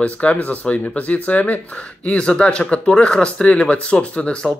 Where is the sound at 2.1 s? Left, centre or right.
Left.